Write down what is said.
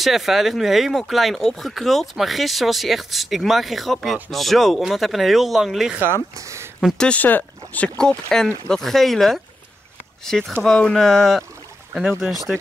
Besef, hij ligt nu helemaal klein opgekruld. Maar gisteren was hij echt, ik maak geen grapje, zo. Omdat hij heeft een heel lang lichaam. Want tussen zijn kop en dat gele zit gewoon een heel dun stukje.